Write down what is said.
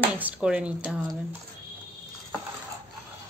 Mixed করে নিতে হবে।